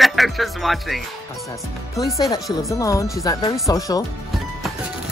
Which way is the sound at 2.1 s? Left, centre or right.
Centre.